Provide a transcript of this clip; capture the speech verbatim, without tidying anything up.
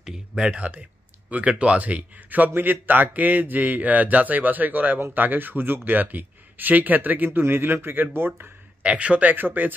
Bat হাতে, wicket তো আছেই, সব মিলিয়ে তাকে যে যাচাই বাছাই করা এবং তাকে সুযোগ দেওয়াটি, সেই ক্ষেত্রে কিন্তু New Zealand cricket board একশোতে একশো পেয়েছে।